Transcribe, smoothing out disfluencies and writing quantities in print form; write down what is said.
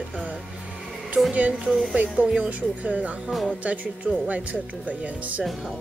中间株会共用数颗，然后再去做外侧株的延伸哈。